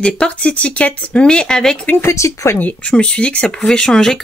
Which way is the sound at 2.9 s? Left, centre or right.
Centre.